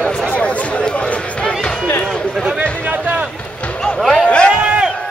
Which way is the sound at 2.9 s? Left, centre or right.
Right.